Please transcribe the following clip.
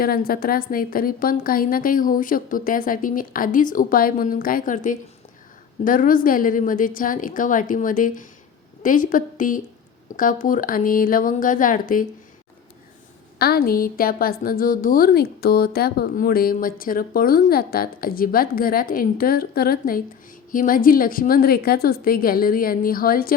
मच्छरांचा त्रास नाही, तरी पण काही ना काही होऊ शकतो. त्यासाठी मी आधीच उपाय म्हणून काय करते, दररोज गॅलरीमध्ये छान एका वाटीमध्ये तेजपत्ती, कापूर आणि लवंगा जाळते आणि त्यापासनं जो धूर निघतो त्यामुळे मच्छरं पळून जातात, अजिबात घरात एंटर करत नाहीत. ही माझी लक्ष्मण रेखाच असते गॅलरी आणि हॉलच्या.